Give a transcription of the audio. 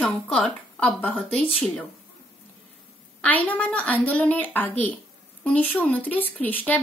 সংকট অব্যাহতই ছিল। আইন অমান্য আন্দোলনের আগে 1929 খ্রিস্টাব্দে।